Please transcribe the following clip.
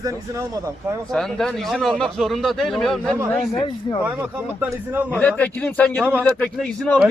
Sizden izin almadan, kaymakamlıktan Senden izin almak zorunda değilim ya. Ne izni? Kaymakamlıktan izin almadan. Milletvekilim, sen gelip milletvekiline izin al.